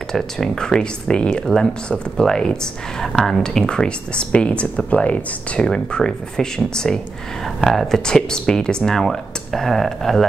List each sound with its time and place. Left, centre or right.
0.1 s speech: centre
5.7 s speech: centre